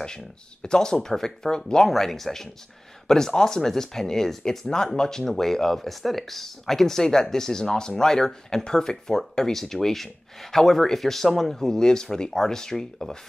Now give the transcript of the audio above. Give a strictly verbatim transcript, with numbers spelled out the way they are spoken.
Sessions. It's also perfect for long writing sessions. But as awesome as this pen is, it's not much in the way of aesthetics. I can say that this is an awesome writer and perfect for every situation. However, if you're someone who lives for the artistry of a